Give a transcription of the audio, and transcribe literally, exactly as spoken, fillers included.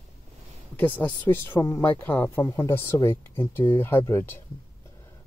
Because I switched from my car from Honda Civic into hybrid.